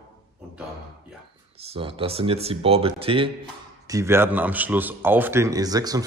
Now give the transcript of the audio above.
Und dann, ja. So, das sind jetzt die Borbet T. Die werden am Schluss auf den E46.